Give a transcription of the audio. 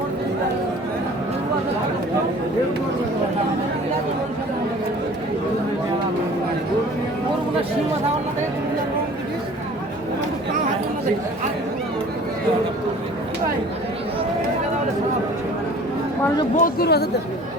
মানুষ বহুত গরু আছে।